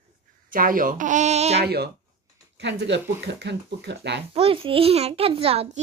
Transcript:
加油，加油！看这个 book，看 book，来。不行，看手机。